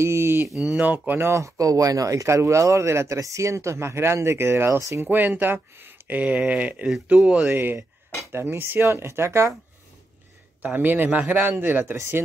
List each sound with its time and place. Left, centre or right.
0.0 s a sound: right
0.6 s speech: centre
0.8 s speech: right
1.2 s speech: right
5.0 s speech: right
7.4 s speech: right
10.6 s speech: right